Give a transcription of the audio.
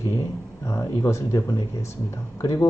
이것을 내보내게 했습니다. 그리고